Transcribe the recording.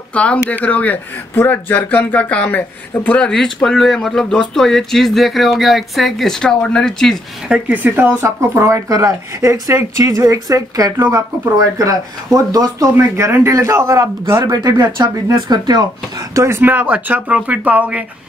काम देख रहे होगे, पूरा जरकन का काम है, तो पूरा रिच पल्लू है। मतलब दोस्तों ये चीज देख रहे होगे, एक से एक एक्स्ट्रा ऑर्डिनरी चीज एक इशिता हाउस आपको प्रोवाइड कर रहा है, एक से एक चीज, एक से एक कैटलॉग आपको प्रोवाइड कर रहा है। और दोस्तों मैं गारंटी लेता हूँ, अगर आप घर बैठे भी अच्छा बिजनेस करते हो तो इसमें आप अच्छा प्रॉफिट पाओगे।